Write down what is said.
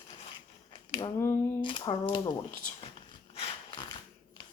이거는 바로 넣어버리겠죠.